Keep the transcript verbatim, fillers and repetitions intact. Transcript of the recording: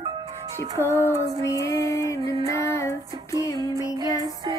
She pulls me in enough to keep me guessing.